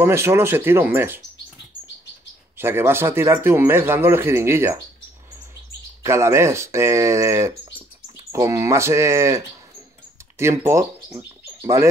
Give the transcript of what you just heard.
Come solo se tira un mes. O sea que vas a tirarte un mes dándole jeringuilla. Cada vez con más tiempo, ¿vale?